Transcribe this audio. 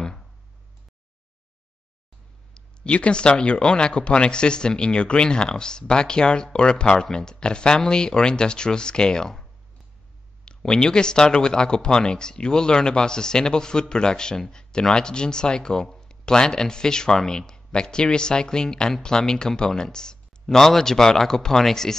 You can start your own aquaponics system in your greenhouse, backyard, or apartment at a family or industrial scale. When you get started with aquaponics, you will learn about sustainable food production, the nitrogen cycle, plant and fish farming, bacteria cycling, and plumbing components. Knowledge about aquaponics is